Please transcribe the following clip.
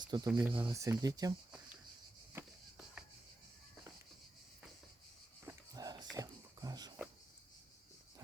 Тут об'явилося дітям. Зараз я вам покажу.